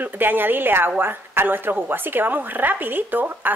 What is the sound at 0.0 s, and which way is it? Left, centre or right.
A woman's voice, right.